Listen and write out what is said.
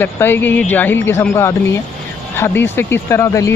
लगता है कि ये जाहिल किस्म का आदमी है, हदीस से किस तरह दलील।